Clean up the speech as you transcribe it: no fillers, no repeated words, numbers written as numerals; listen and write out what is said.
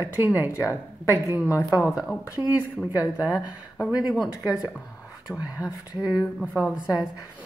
A teenager begging my father, oh, please can we go there? I really want to go to, oh, do I have to? My father says.